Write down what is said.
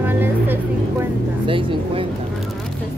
Vale 6.50. 6.50. Ajá.